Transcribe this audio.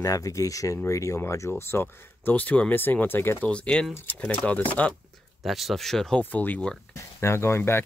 Navigation radio module. So those two are missing. Once I get those in, connect all this up, that stuff should hopefully work. Now going back